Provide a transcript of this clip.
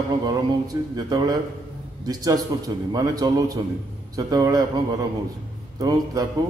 ଆପଣ ଗରମ ହେଉଛି। ଯେତେବେଳେ ଡିସଚାର୍ଜ କରୁଛନ୍ତି, ମାନେ ଚଲାଉଛନ୍ତି, ସେତେବେଳେ ଆପଣ ଗରମ ହେଉଛି। ତେଣୁ ତାକୁ।